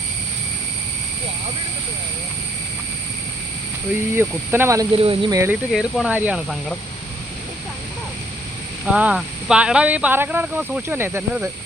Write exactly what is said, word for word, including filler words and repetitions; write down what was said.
അയ്യോ, കുത്തനെ മലഞ്ചെരുവ്. ഇനി മേളിയിട്ട് കയറി പോണ കാര്യമാണ് സങ്കടം. ആ, ഇപ്പൊ എടാ, ഈ പാറക്കട നടക്കുമ്പോൾ സൂക്ഷിച്ചു തന്നെ തെന്നരുത്.